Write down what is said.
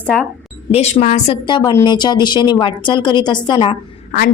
देश महासत्ता बनण्याच्या दिशेने वाटचाल करीत असताना.